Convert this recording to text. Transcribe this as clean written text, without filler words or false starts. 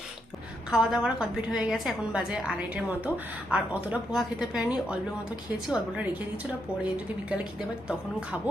খাওয়া দাওয়া করা কমপ্লিট হয়ে গেছে, এখন বাজে 2:30-এর মতো। আর অতটা পোহা খেতে পারিনি, অল্প মতো খেয়েছি, অল্পটা রেখে দিয়েছি, ওটা পরে যদি বিকালে খেতে পারি তখন খাবো।